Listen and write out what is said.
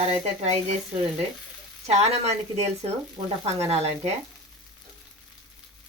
అయితే ట్రై చేసి చూడండి. చాలా మందికి తెలుసు గుంట పొంగనాలంటే.